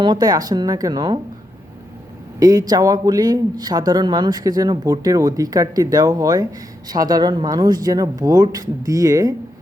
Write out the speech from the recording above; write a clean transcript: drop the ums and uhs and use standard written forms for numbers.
ক্ষমতায় আসেন না কেন, এই চাওয়াগুলি সাধারণ মানুষকে যেন ভোটের অধিকারটি দেওয়া হয়, সাধারণ মানুষ যেন ভোট দিয়ে।